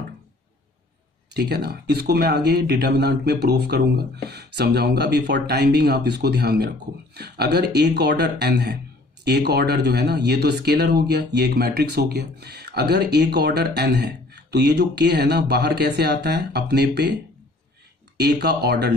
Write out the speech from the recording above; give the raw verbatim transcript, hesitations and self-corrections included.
ठीक है ना। इसको मैं आगे डिटर्मिनेंट में प्रूफ करूंगा, समझाऊंगा। अभी for time being आप इसको ध्यान में रखो। अगर एक ऑर्डर एन है, एक ऑर्डर जो है ना, ये तो स्केलर हो गया, ये एक मैट्रिक्स हो गया। अगर एक ऑर्डर एन है तो ये जो के है ना, बाहर कैसे आता है, अपने पे ए का ऑर्डर।